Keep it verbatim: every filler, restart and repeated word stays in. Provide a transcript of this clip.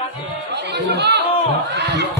Yang kedua.